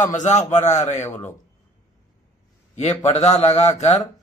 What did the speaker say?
मजाक बना रहे हैं वो लोग। ये पर्दा लगाकर।